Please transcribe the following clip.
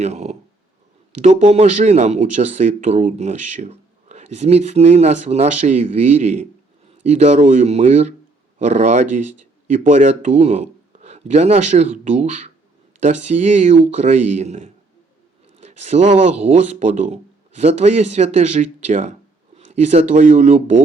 Допоможи нам у часи труднощів, зміцни нас в нашій вірі і даруй мир, радість і порятунок для наших душ та всієї України. Слава Господу за Твоє святе життя і за Твою любов.